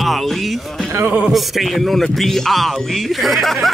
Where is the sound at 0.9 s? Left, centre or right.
Right.